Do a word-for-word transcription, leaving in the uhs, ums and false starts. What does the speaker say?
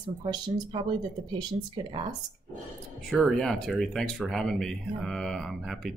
Some questions probably that the patients could ask. Sure, yeah, Terry, thanks for having me. Yeah. Uh, I'm happy.